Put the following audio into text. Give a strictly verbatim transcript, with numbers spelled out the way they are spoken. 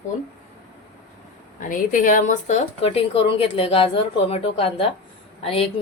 Spoon. आणि इथे ह्या मस्त कटिंग करून घेतलंय गाजर, टोमॅटो, कांदा आणि एक.